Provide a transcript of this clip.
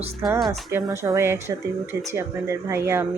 অবস্থা। আজকে আমরা সবাই একসাথে উঠেছি, আপনাদের ভাইয়া, আমি।